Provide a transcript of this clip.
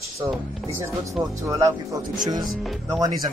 So this is good to allow people to choose. No one is an